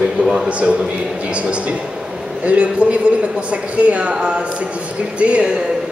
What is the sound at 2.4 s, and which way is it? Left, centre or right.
A man's voice, right.